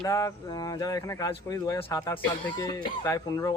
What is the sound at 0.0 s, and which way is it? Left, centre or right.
Speech, centre.